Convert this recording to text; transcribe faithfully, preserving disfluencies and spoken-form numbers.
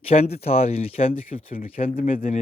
Kendi tarihini, kendi kültürünü, kendi medeniyetini.